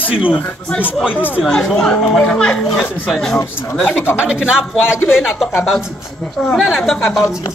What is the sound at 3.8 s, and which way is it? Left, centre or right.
Speech, left.